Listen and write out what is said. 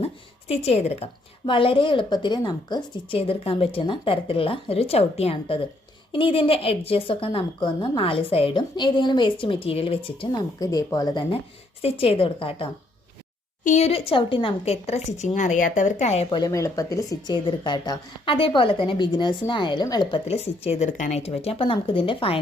Stitch ചെയ്തെടുക്കാം. വളരെ എളുപ്പത്തിൽ നമുക്ക് സ്റ്റിച്ച് ചെയ്തെടുക്കാൻ പറ്റുന്ന തരത്തിലുള്ള ഒരു ചവിട്ടിയാണ് കേട്ടത്. ഇനി ഇതിന്റെ എഡ്ജസൊക്കെ നമുക്കൊന്ന് നാല് സൈഡും ഏതെങ്കിലും വേസ്റ്റ് മെറ്റീരിയൽ വെച്ചിട്ട് നമുക്ക് ഇതേപോലെ തന്നെ സ്റ്റിച്ച് ചെയ്ത് കൊടുക്കാം കേട്ടോ. ഈ ഒരു ചവിട്ടി നമുക്ക് എത്ര സ്റ്റിച്ചിങ് അറിയാത്തവർക്കായാൽ പോലും എളുപ്പത്തിൽ സ്റ്റിച്ച് ചെയ്തെടുക്കാം കേട്ടോ. അതേപോലെ തന്നെ ബിഗിനേഴ്സിനായാലും എളുപ്പത്തിൽ സ്റ്റിച്ച് ചെയ്തെടുക്കാനായിട്ട് പറ്റും. അപ്പോൾ നമുക്കിതിന്റെ ഫൈനൽ